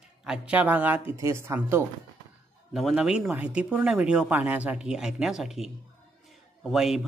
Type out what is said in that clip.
आजच्या भागात इथेच थांबतो. नवनवीन माहितीपूर्ण व्हिडिओ पाहण्यासाठी, ऐकण्यासाठी वैभव.